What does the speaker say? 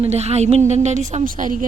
Hi മിണ്ടണ്ടടി, സംസാരിക്ക.